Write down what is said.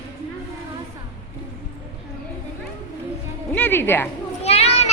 என்ன இது?